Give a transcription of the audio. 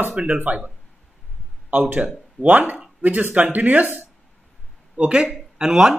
Spindle fiber out here. One which is continuous, okay, and one